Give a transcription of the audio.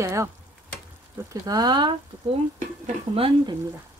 이렇게가 조금 볶으면 됩니다.